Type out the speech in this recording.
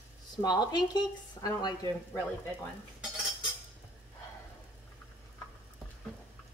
Small pancakes. I don't like doing really big ones.